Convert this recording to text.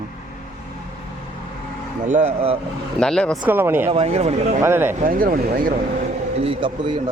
നല്ല നല്ല റിസ്ക് ഉള്ള പണിയാണ്. ഭയങ്കര പണിയാണ്. അതല്ലേ? ഭയങ്കര പണി, ഭയങ്കര പണി. ഈ കപ്പ് തീ.